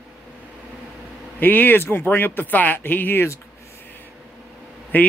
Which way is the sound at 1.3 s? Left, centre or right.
Left.